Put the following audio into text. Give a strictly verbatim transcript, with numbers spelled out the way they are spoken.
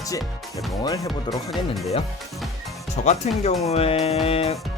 개봉을 해보도록 하겠는데요. 저 같은 경우에